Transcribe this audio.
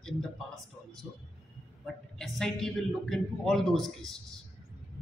In the past also, but SIT will look into all those cases.